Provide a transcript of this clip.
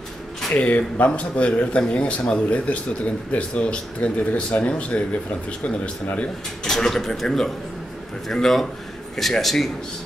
Vamos a poder ver también esa madurez de estos 33 años de Francisco en el escenario. Eso es lo que pretendo. Pretendo que sea así.